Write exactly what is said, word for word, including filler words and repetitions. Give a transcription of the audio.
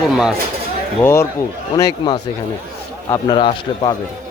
মাছ ভরপুর, অনেক মাছ এখানে আপনারা আসলে পাবেন।